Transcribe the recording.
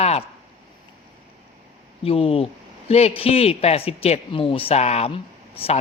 ช อยู่เลขที่ 87 หมู่ 3 สัน